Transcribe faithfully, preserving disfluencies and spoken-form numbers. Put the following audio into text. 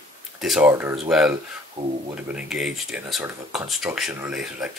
disorder as well, who would have been engaged in a sort of a construction related activity.